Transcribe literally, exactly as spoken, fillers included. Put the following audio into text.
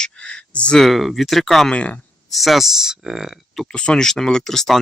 З вітряками СЕС, тобто сонячними електростанціями.